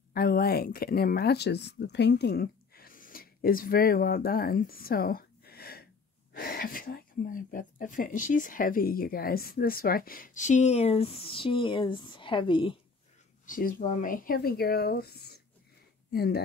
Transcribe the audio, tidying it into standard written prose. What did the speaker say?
I like, and it matches the painting. Is very well done. So I feel like I'm out of breath. She's heavy, you guys. This is why she is heavy. She's one of my heavy girls. And